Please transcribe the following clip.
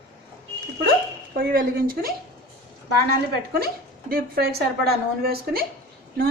ఇప్పుడు పొయ్యి వెలిగించుకుని బాణాన్ని పెట్టుకుని డీప్ ఫ్రైకి సరిపడా నూనె వేసుకుని, నూనె.